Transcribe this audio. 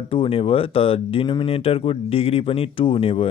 2 हुने भयो, त डिनोमिनेटरको डिग्री पनि 2 हुने भयो।